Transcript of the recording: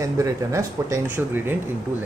Can be written as potential gradient into length.